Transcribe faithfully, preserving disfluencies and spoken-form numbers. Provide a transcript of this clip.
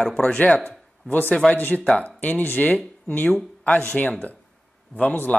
O projeto, você vai digitar N G New Agenda. Vamos lá.